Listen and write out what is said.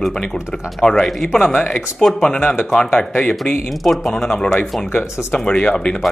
பண்ணி கொடுத்துருக்காங்க. ஆல்ரைட், இப்போ நம்ம எக்ஸ்போர்ட் பண்ணின அந்த கான்டாக்டை எப்படி இம்போர்ட் பண்ணணும் நம்மளோட ஐஃபோனுக்கு சிஸ்டம் வழியா அப்படின்னு.